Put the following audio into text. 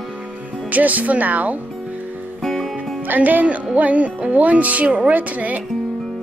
Just for now. And then once you've written it,